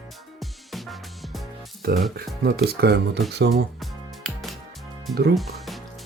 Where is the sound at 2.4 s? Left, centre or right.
Right.